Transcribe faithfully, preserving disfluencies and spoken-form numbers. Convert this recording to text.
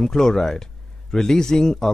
Chloride, releasing.